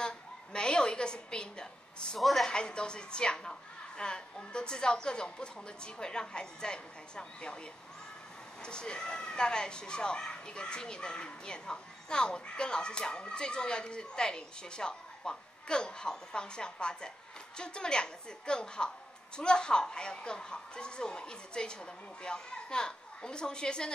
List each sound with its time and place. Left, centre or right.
0.0 s a sound: centre
2.1 s a woman's voice: centre
2.4 s speech: centre
8.6 s speech: centre